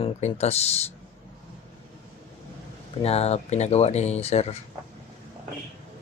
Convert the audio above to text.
Kwintas. Pinagawa ni Sir.